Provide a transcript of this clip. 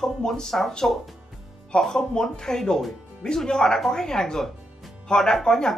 Không muốn xáo trộn, họ không muốn thay đổi. Ví dụ như họ đã có khách hàng rồi, họ đã có nhà.